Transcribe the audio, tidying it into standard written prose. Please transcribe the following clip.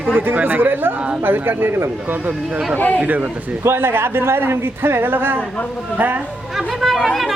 Private car নিয়ে গেলাম। কত ভিডিও করতেছি। কয় না আবির মায়ের কি থেমে গেল গা? হ্যাঁ।